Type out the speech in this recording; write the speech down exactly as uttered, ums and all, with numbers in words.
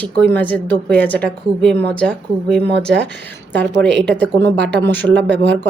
কই মাছের দো পেঁয়াজাটা খুবই মজা, খুবই মজা। তারপরে এটাতে কোনো বাটা মশলা ব্যবহার।